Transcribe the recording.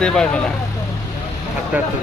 পারবে না। হাঁটতে হাঁটতে।